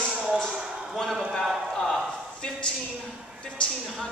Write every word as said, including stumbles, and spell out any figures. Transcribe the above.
Falls one of about uh, fifteen, fifteen hundred.